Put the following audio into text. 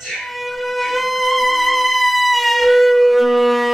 (no speech)